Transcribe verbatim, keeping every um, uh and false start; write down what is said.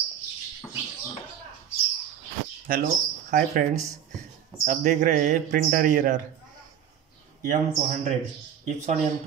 Hello hi friends, आप देख रहे हैं printer error M two hundred Epson M.